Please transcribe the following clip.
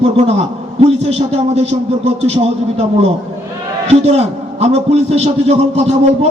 সম্পর্ক না, পুলিশের সাথে আমাদের সম্পর্ক হচ্ছে সহযোগিতামূলক। সুতরাং আমরা পুলিশের সাথে যখন কথা বলবো।